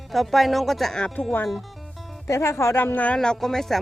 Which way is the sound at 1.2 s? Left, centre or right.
Left.